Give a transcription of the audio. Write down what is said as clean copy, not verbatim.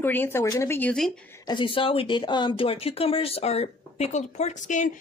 Ingredients that we're going to be using. As you saw, we did do our cucumbers, our pickled pork skin.